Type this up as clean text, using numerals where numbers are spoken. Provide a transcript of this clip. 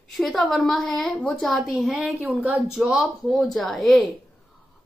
श्वेता वर्मा है, वो चाहती हैं कि उनका जॉब हो जाए।